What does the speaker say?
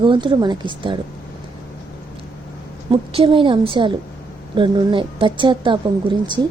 భగవంతుడు మనకిస్తాడు. ముఖ్యమైన అంశాలు రెండు ఉన్నాయి. పశ్చాత్తాపం గురించి.